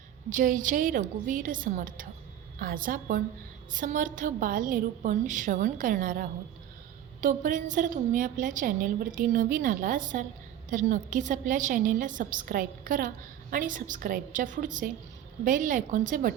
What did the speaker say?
जय जय रघुवीर समर्थ. आज आपण समर्थ बाल निरूपण श्रवण करणार आहोत. तोपर्यंत जर तुम्ही आपल्या चॅनेलवरती नवीन आला असाल तर नक्कीच आपल्या चॅनेलला सबस्क्राईब करा आणि सबस्क्राईबच्या पुढचे बेल आयकॉनचे बटन.